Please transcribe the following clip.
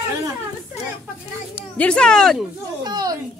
Gerson!